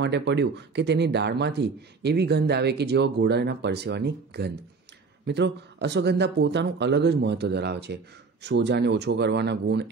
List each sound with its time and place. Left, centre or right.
0.0 s speech: right